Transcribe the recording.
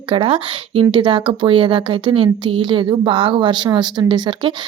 ఇక్కడ ఇంటి దాకా పోయేదాకా అయితే నేను తీయలేదు. బాగా వర్షం వస్తుండేసరికి.